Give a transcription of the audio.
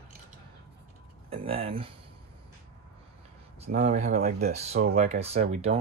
And then, so now that we have it like this, so like I said, we don't